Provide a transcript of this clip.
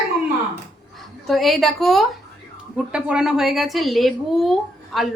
মাম্মা। তো এই দেখো ভুট্টা পোড়ানো হয়ে গেছে, লেবু আর।